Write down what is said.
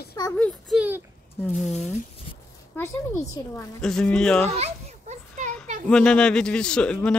Павучик. Угу. Може мені червона? Змія. Мене навіть.